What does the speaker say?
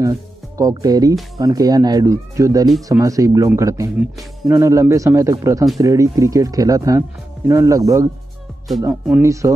कॉकटेरी कनकैया नायडू, जो दलित समाज से ही बिलोंग करते हैं। इन्होंने लंबे समय तक प्रथम श्रेणी क्रिकेट खेला था। इन्होंने लगभग 1900।